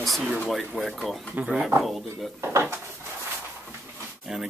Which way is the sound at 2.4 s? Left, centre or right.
Right.